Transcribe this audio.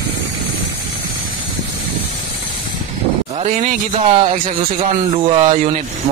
Hari ini kita eksekusikan dua unit.